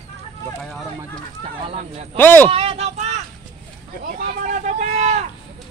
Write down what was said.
Udah kayak orang mancing cakalang lihat. Tuh. Topa. Topa mana Topa?